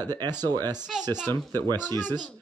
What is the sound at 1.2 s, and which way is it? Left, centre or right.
Speech, left.